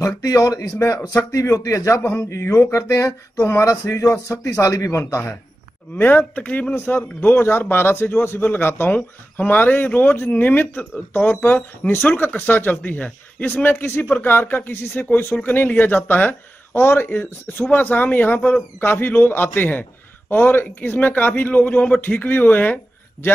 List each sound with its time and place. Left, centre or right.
0.0 s speech: left
0.6 s speech: left
1.3 s a man's voice: left
2.0 s a man's voice: left
5.9 s speech: left
6.7 s speech: left